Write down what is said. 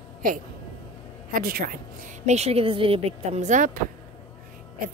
Hey, had to try. Make sure to give this video a big thumbs up. If